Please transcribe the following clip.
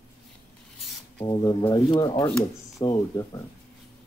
Well, the regular art looks so different.